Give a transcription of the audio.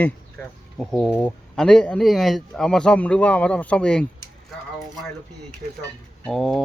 ครับ โอ้โห อันนี้ยังไง เอามาซ่อมหรือว่าเอามาซ่อมเอง ก็เอามาให้ลูกพี่ช่วยซ่อม อ๋อ